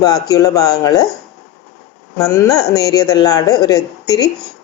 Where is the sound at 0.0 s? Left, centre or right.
Centre.